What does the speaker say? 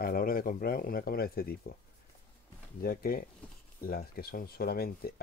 A la hora de comprar una cámara de este tipo, ya que las que son solamente